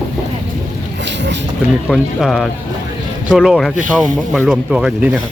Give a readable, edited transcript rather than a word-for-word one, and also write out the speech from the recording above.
จะมีคน ทั่วโลกนะครับที่เข้ามารวมตัวกันอยู่นี่นะครับ